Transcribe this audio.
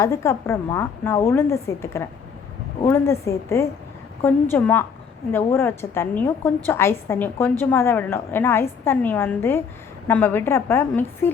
அதுக்கப்புறமா நான் உளுந்து சேர்த்துக்கிறேன். உளுந்தை சேர்த்து கொஞ்சமாக இந்த ஊற வச்ச தண்ணியும் கொஞ்சம் ஐஸ் தண்ணியும் கொஞ்சமாக தான் விடணும். ஏன்னா ஐஸ் தண்ணி வந்து நம்ம விடுறப்ப மிக்சியில்.